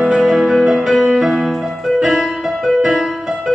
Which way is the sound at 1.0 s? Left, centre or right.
Centre.